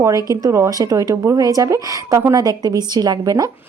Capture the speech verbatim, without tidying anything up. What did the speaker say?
পরে কিন্তু রসে টইটুম্বুর হয়ে যাবে, তখন আর দেখতে বিশ্রী লাগবে না।